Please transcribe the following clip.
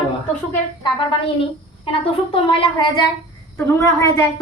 তোষকের cover বানিয়ে নিই, কেন তোষক তো ময়লা হয়ে যায়, তো নোংরা হয়ে যায়।